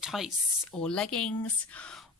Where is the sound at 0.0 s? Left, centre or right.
Centre.